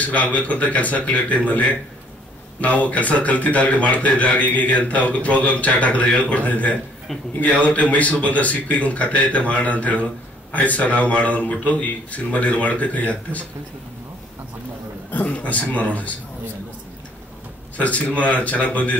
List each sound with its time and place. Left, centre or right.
0.0 s a man's voice: left
7.9 s a man's voice: left
15.0 s a man's voice: left
17.7 s a man's voice: left